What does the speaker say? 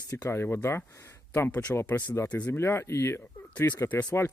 Стікає вода, там почала просідати земля і тріскати асфальт.